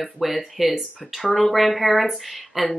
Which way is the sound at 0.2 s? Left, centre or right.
Centre.